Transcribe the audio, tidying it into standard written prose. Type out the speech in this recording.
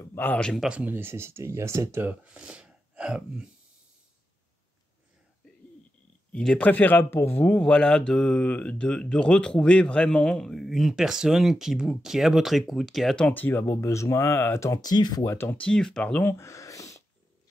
Ah, j'aime pas ce mot nécessité. Il y a cette... Il est préférable pour vous, voilà, de retrouver vraiment une personne qui est à votre écoute, qui est attentive à vos besoins, attentif ou attentive, pardon.